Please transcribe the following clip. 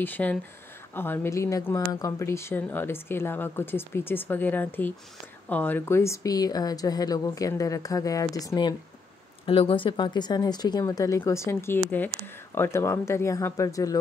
और मिली नगमा कंपटीशन और इसके अलावा कुछ स्पीचेस वगैरह थी और क्विज़ भी जो है लोगों के अंदर रखा गया, जिसमें लोगों से पाकिस्तान हिस्ट्री के मुतल्लिक क्वेश्चन किए गए और तमाम तर यहाँ पर जो लोग।